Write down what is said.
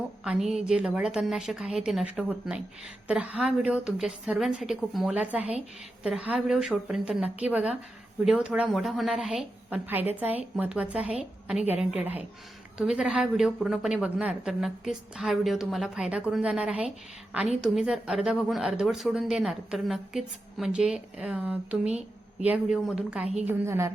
आणि जे लवाडा तणनाशक आहे ते नष्ट होत नाही. तर हा व्हिडिओ तुमच्या सर्वांसाठी खूप मोलाचा आहे. तर हा व्हिडिओ शेवटपर्यंत नक्की बघा. व्हिडिओ थोडा मोठा होणार आहे, पण फायद्याचा आहे, महत्त्वाचा आहे आणि गॅरंटेड आहे. तुम्ही जर हा व्हिडिओ पूर्णपणे बघणार तर नक्कीच हा व्हिडिओ तुम्हाला फायदा करून जाणार आहे आणि तुम्ही जर अर्धा बघून अर्धवट सोडून देणार तर नक्कीच म्हणजे तुम्ही या व्हिडिओमधून काही घेऊन जाणार.